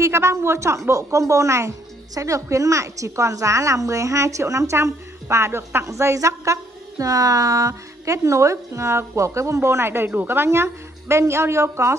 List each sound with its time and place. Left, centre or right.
0.0 s a woman's voice: right